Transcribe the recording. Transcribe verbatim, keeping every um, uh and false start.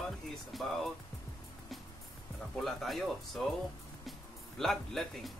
Is about nakapula tayo. So, bloodletting.